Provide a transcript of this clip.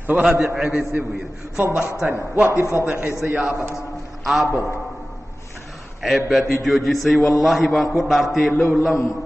Waad i ceebaysay buu yidhi. Fadaxtanii, waad i fadeexaysay yaa abat, aabbow, ceeb baad i joojisay. Wallaahi baan ku dhaartay, low lam.